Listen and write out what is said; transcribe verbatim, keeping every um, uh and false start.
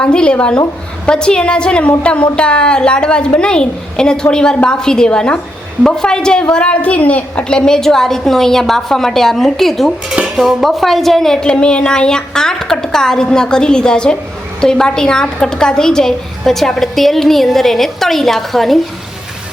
બાંધી લેવાનો. પછી એના છે ને મોટા મોટા લાડવા જ બનાવી એને થોડી વાર બાફી દેવાના. બફાઈ જાય વરાળથી ને, એટલે મેં જો આ રીતનું અહીંયા બાફવા માટે આ મૂક્યું હતું, તો બફાઈ જાય ને એટલે મેં એના અહીંયા આઠ કટકા આ રીતના કરી લીધા છે. તો એ બાટીના આઠ કટકા થઈ જાય પછી આપણે તેલની અંદર એને તળી નાખવાની.